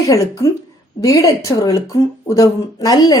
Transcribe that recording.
ஏழைகளுக்கும் வீடற்றவர்களுக்கும் உதவும் நல்ல.